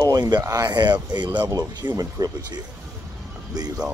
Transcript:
Knowing that I have a level of human privilege here leaves on.